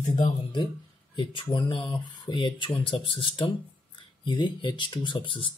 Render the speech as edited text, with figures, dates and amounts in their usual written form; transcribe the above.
இதுதான் வந்து H1 of H1 subsystem, இது H2 subsystem.